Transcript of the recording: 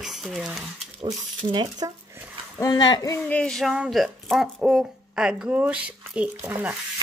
C'est aussi net. On a une légende en haut à gauche et on a